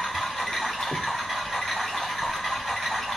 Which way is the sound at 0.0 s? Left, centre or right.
Centre.